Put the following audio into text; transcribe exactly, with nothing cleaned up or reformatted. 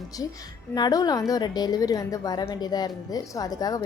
இருந்துச்சு. நடுவில் வந்து ஒரு டெலிவரி வந்து வர வேண்டியதாக இருந்தது. ஸோ அதுக்காக.